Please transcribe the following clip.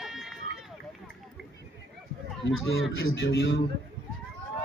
Mr. Chris Daniel.